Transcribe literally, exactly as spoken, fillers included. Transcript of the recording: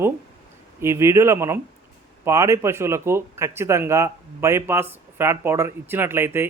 ఈ వీడియోలో మనం పాడి పశువులకు ఖచ్చితంగా bypass fat powder ఇచ్చినట్లయితే.